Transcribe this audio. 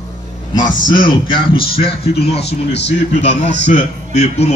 Maçã, o carro-chefe do nosso município, da nossa economia.